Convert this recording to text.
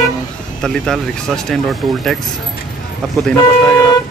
Tallital rickshaw stand और toll tax आपको देना पड़ता है अगर आप।